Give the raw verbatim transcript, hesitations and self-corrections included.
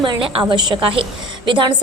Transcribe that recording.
मिळणे आवश्यक आहे. विधानसभा.